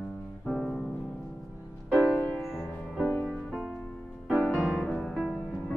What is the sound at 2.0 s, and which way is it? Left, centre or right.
Music, centre.